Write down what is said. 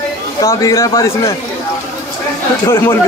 कहाँ भीग रहा है बारिश में? डोरेमोन।